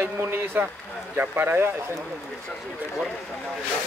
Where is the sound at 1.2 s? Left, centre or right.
Right.